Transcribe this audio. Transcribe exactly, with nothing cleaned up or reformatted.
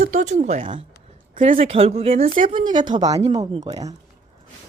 또 준 거야. 그래서 결국에는 세븐이가 더 많이 먹은 거야.